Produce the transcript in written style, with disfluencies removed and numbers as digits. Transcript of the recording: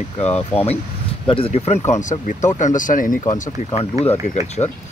Farming. That is a different concept. Without understanding any concept, you can't do the agriculture.